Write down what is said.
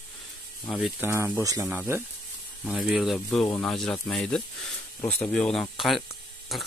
Mana bu yerdan boshlanadi. Mana bu yerda bo'g'ini ajratmaydi. Просто bu yoqdan.